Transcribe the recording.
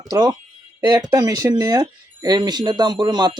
মাত্র এই একটা মেশিন নিয়ে এই মেশিনের দাম পড়বে মাত্র।